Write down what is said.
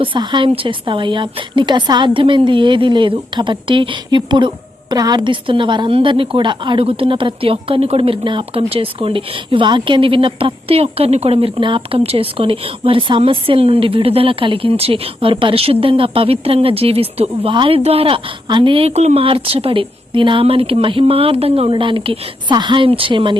సహాయం చేస్తావయ్యా. నీకు అసాధ్యమైంది ఏది లేదు. కాబట్టి ఇప్పుడు ప్రార్థిస్తున్న వారందరినీ కూడా, అడుగుతున్న ప్రతి ఒక్కరిని కూడా మీరు జ్ఞాపకం చేసుకోండి. ఈ వాక్యాన్ని విన్న ప్రతి ఒక్కరిని కూడా మీరు జ్ఞాపకం చేసుకొని వారి సమస్యల నుండి విడుదల కలిగించి వారు పరిశుద్ధంగా పవిత్రంగా జీవిస్తూ వారి ద్వారా అనేకులు మార్చబడి నీ నామానికి మహిమార్థంగా ఉండడానికి సహాయం చేయమని.